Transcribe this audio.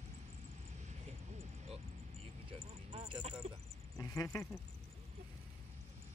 あ、ゆきちゃん気に入っちゃったんだ。